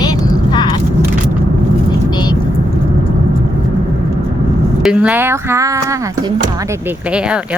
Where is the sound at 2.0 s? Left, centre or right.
Centre.